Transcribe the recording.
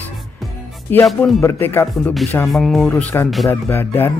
Ia pun bertekad untuk bisa menguruskan berat badan.